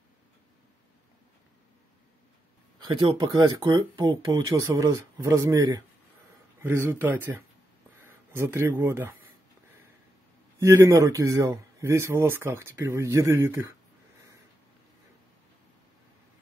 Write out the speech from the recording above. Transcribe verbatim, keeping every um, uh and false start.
Хотел показать, какой паук получился в, раз, в размере, в результате за три года. Еле на руки взял, весь в волосках, теперь в ядовитых.